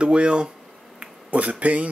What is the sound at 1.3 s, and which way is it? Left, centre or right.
Speech, right.